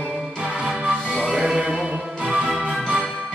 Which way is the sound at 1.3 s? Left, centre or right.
Centre.